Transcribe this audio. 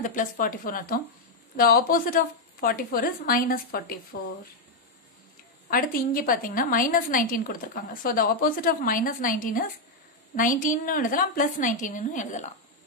அது ப்ளஸ் 44 அர்த்தம். The opposite of 44 is minus 44. அடுத்து இங்கே பார்த்தீங்கன்னா மைனஸ் 19 கொடுத்துருக்காங்க. So the opposite of minus 19 is 19 எழுதலாம், ப்ளஸ் 19 எழுதலாம்.